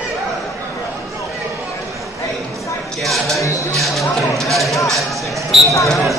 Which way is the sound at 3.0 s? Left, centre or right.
Centre.